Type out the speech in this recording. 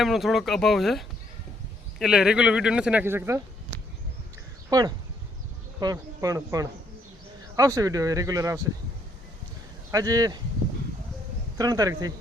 ટાઈમનો થોડોક અભાવ છે, એટલે રેગ્યુલર વિડીયો નથી નાખી શકતા. પણ આવશે વિડીયો, રેગ્યુલર આવશે. આજે 3 તારીખ થઈ.